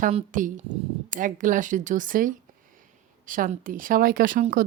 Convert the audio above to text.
শান্তি, এক গ্লাস জুসেই শান্তি। সবাইকে অসংখ্য।